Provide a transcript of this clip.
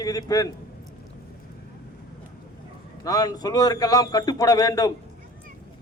விதிப்பேன். நான் சொல்வதற்கெல்லாம் கட்டுப்பட வேண்டும்.